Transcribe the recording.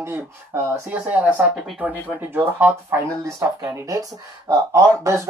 The CSIR SRTP 2020 Jorhat final list of candidates on based